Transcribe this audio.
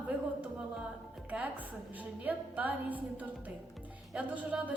Виготовила кекси, желе та різні торти. Я дуже рада,